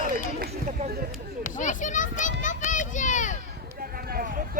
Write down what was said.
Krzysiu, następna wejdzie! Na środku.